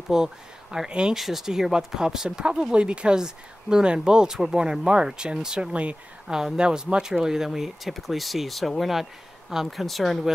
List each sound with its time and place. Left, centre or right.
0.1 s speech: centre
1.1 s speech: centre; by 5.9 s right
6.2 s speech: centre